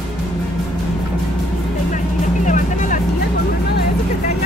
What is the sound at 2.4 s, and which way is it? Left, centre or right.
Music, left.